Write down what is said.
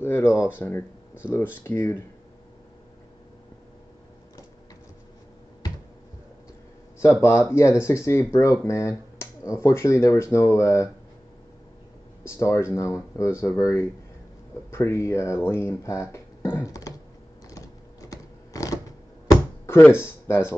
Little off-centered. It's a little skewed. What's up, Bob? Yeah, the 68 broke, man. Unfortunately, there was no stars in that one. It was a very pretty lame pack. Chris, that's a